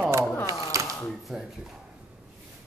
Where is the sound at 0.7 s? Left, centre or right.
Right.